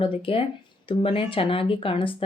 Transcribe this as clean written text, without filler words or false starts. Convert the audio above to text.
ನೋಡೋದಕ್ಕೆ ತುಂಬಾ ಚೆನ್ನಾಗಿ ಕಾಣಿಸ್ತಾ.